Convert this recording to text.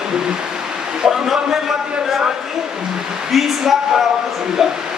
और 90 लाख 20 लाख बराबर सुविधा।